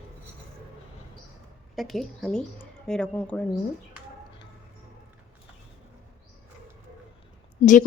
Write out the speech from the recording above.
এটাকে আমি এরকম করে নিয়ে যে।